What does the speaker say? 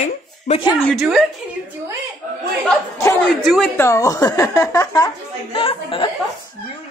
But can you do it? Can you do it? Wait, can you do it though? Like this? Like this? Really?